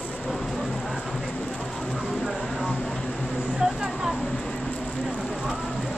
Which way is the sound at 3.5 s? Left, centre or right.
Centre.